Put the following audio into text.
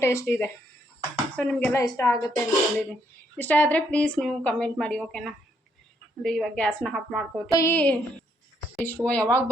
Taste ಇದೆ. So ನಿಮಗೆಲ್ಲ ಇಷ್ಟ ಆಗುತ್ತೆ ಅಂದ್ಕೊಂಡಿದ್ದೀನಿ. ಇಷ್ಟ ಆದರೆ ಪ್ಲೀಸ್ ನೀವು ಕಮೆಂಟ್ ಮಾಡಿ, ಓಕೆನಾ? ನೋಡಿ, ಇವಾಗ ಗ್ಯಾಸ್ನ ಆಫ್ ಮಾಡ್ಕೋತೀವಿ. ಇಷ್ಟು ಯಾವಾಗ.